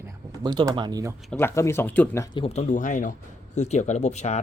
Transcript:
นะครับผมเบื้องต้นประมาณนี้เนาะหลักๆก็มี 2 จุดนะที่ผมต้องดูให้เนาะคือเกี่ยวกับระบบชาร์จ